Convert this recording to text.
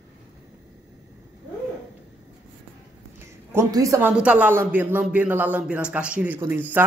Enquanto isso, a Manu tá lá lambendo, lambendo, lá lambendo as caixinhas de condensado.